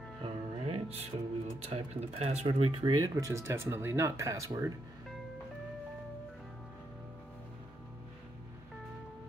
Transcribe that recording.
All right, so we will type in the password we created, which is definitely not password.